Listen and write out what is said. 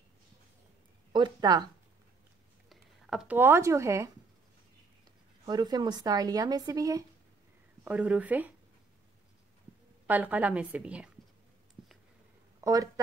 और ता। अब तो जो है हुरूफ़ मुस्तालिया में से भी है और हुरूफ़ क़लक़ला में से भी है। और।